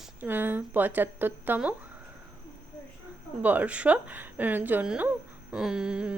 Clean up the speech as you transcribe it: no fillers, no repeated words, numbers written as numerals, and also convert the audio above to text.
75তম বর্ষ জন্য।